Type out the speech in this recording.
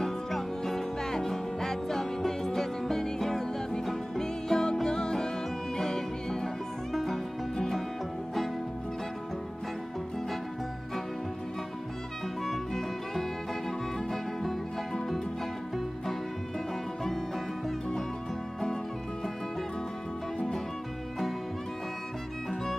Strong ones survive. Life taught me this, there's too many here who love me. Me, you're gonna miss.